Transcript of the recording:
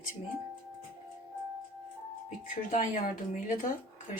Etmeyin. Bir kürdan yardımıyla da karıştırın.